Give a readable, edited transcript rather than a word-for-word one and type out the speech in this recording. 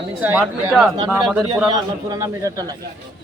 Smart meter না আমাদের পুরানো? আমার পুরানা মিটারটা লাগে।